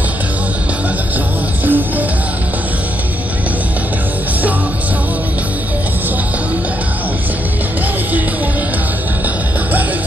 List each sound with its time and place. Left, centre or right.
1.7 s music: right